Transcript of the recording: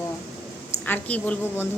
আর কি বলবো বন্ধু।